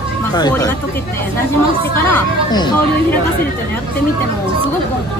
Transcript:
まあ、氷が溶けてなじましてから香りを開かせるっていうのをやってみてもすごく。